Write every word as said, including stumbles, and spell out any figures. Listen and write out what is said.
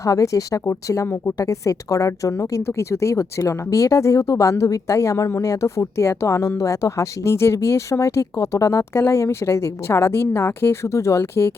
ভাবে চেষ্টা করছিলাম মুকুটটাকে সেট করার জন্য, কিন্তু কিছুতেই হচ্ছিল না। বিয়েটা যেহেতু বান্ধবীর, তাই আমার মনে এত ফুর্তি, এত আনন্দ, এত হাসি। নিজের বিয়ের সময় ঠিক কতটা দাঁত কেলাই আমি সেটাই দেখবো। সারাদিন না খেয়ে শুধু জল খেয়ে।